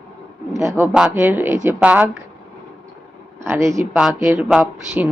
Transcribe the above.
দেখো বাঘের, এই যে বাঘ আর এই যে বাঘের বাপ সিংহ।